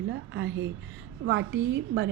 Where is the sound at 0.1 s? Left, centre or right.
Right.